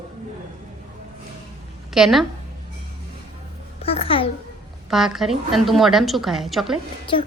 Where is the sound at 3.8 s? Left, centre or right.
Centre.